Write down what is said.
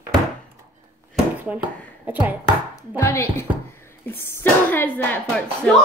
Next one. Let's try it. Done it. It still has that part still.